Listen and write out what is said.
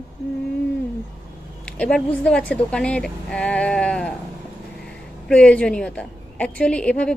এবার বুঝতে পারছে দোকানের প্রয়োজনীয়তা। অ্যাকচুয়ালি এভাবে।